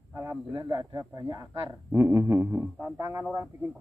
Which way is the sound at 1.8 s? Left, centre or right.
Right.